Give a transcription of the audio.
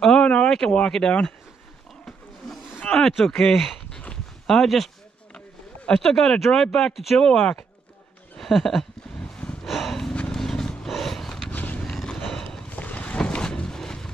Oh no, I can walk it down. That's okay. I still gotta drive back to Chilliwack.